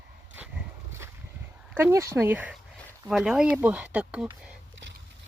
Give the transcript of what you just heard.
Звісно, їх валяє, бо таку.